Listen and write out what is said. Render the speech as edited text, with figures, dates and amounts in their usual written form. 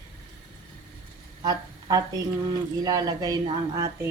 At ating ilalagay na ang ating